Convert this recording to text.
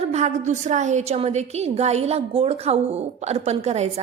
भाग दुसरा आहे याच्यामध्ये की गाईला गोड खाऊ अर्पण करायचा.